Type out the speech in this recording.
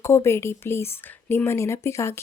ಕೋಬೇಡಿ please, ನಿಮ್ಮ ನೆನಪಿಗಾಗಿ.